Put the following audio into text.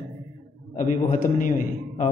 अभी वो ख़त्म नहीं हुई।